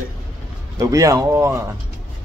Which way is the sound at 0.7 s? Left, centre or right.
Centre.